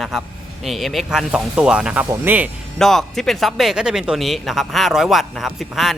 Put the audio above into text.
นะครับนี่ MX 1002ตัวนะครับผมนี่ดอกที่เป็น sub bass ก็จะเป็นตัวนี้นะครับ500 วัตต์นะครับ15